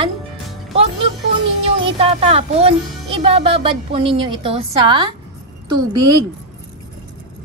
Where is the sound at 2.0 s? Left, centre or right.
Right.